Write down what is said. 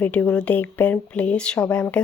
ভিডিওগুলো দেখবেন প্লিজ, সবাই আমাকে।